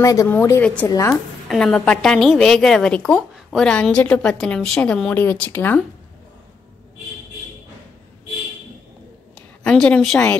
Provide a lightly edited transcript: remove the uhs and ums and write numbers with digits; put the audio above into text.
நம்ம இதை மூடி வச்சிடலாம். நம்ம பட்டாணி வேகிற வரைக்கும் ஒரு 5 to 10 நிமிஷம் இதை மூடி வச்சுக்கலாம். 5 நிமிஷம் ஆயிடுச்சு.